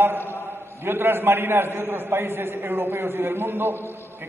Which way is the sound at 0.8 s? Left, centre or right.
Right.